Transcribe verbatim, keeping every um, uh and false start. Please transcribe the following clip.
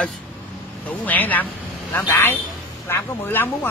Đủ mẹ làm làm đại, làm có mười lăm phút.